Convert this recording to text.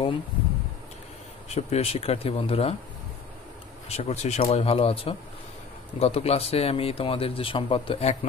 সুপ্রিয় শিক্ষার্থী বন্ধুরা, আশা করছি সবাই ভালো আছো। গত ক্লাসে আমি তোমাদের যে সম্পাদ্য ১।